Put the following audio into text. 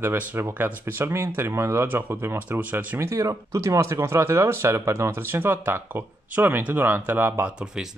Deve essere evocata specialmente, rimuovendo dal gioco due mostri luce dal cimitero. Tutti i mostri controllati dall'avversario perdono 300 attacco solamente durante la Battle Phase.